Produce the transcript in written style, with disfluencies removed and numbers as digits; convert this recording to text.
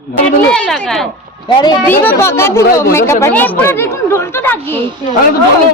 দিব, বকা দিব মেকআপ আর্টিস্ট। দেখুন, ডলতে থাকে।